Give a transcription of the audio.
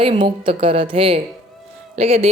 મુક્ત કરત હે. એટલે કે.